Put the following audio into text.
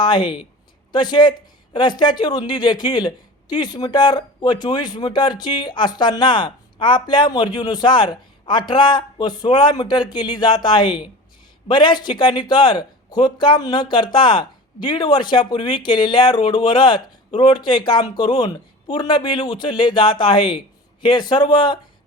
आहे. तसेच रस्त्याची रुंदी देखील 30 मीटर व 24 मीटरची असताना आपल्या मर्जीनुसार 18 व 16 मीटर केली जात आहे. बऱ्याच ठिकाणी तर खोदकाम न करता 1.5 वर्षापूर्वी केलेल्या रोडवरच रोडचे काम करून पूर्ण बिल उचलले जात आहे. हे सर्व.